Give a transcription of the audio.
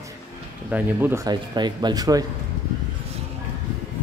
Туда не буду ходить, проект большой.